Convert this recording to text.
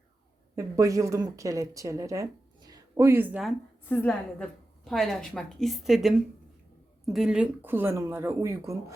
Ve bayıldım bu kelepçelere. O yüzden sizlerle de paylaşmak istedim. Günlük kullanımlara uygun.